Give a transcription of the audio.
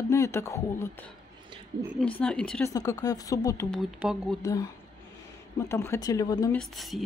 Выходные так холод. Не знаю, интересно, какая в субботу будет погода. Мы там хотели в одно место съездить.